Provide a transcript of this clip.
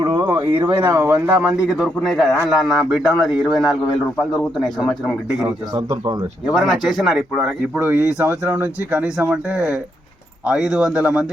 ఇప్పుడు 100 మందికి దొరుకుతున్నాయి కదా, అలా నా బిడ్డ ఉన్నది 24,000 రూపాయలు దొరుకుతున్నాయి సంవత్సరం డిగ్రీ. సంతూర్ ఫౌండేషన్. ఎవరైనా చేసినారు ఇప్పుడు వరకు? ఇప్పుడు ఈ సంవత్సరం నుంచి కనీసం అంటే 500 మంది.